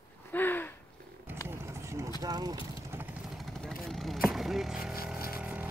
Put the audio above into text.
Przy montażu. Wiaderko może być.